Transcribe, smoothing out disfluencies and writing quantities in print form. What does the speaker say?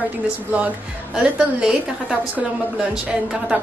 Starting this vlog a little late. Kakatapos ko lang mag-lunch and kakatapos